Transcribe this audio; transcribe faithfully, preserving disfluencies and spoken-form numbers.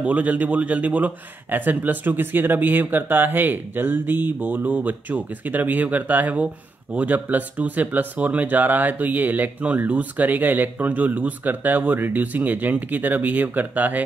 बोलो जल्दी बोलो जल्दी बोलो, S N plus two किसकी तरह बिहेव करता है? जल्दी बोलो बच्चों, किसकी तरह बिहेव करता है वो? वो जब प्लस टू से प्लस फोर में जा रहा है तो ये इलेक्ट्रॉन लूज करेगा, इलेक्ट्रॉन जो लूज करता है वो रिड्यूसिंग एजेंट की तरह बिहेव करता है।